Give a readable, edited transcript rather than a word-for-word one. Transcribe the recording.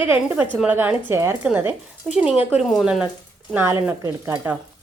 2 പച്ചമുളകാണ് ചേർക്കുന്നത്. പക്ഷെ നിങ്ങൾക്കൊരു 3 4 ഒക്കെ എടുക്കാം കേട്ടോ.